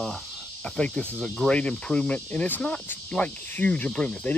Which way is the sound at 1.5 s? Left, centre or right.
Centre.